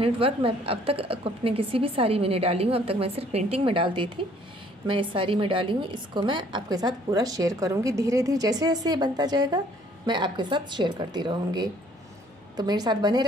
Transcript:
Unit work मैं अब तक अपने किसी भी साड़ी में नहीं डाली हूँ, अब तक मैं सिर्फ पेंटिंग में डालती थी। मैं इस साड़ी में डाली हूँ, इसको मैं आपके साथ पूरा शेयर करूँगी। धीरे धीरे जैसे जैसे ये बनता जाएगा मैं आपके साथ शेयर करती रहूँगी, तो मेरे साथ बने।